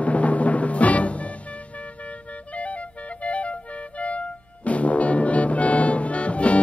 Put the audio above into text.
(no speech)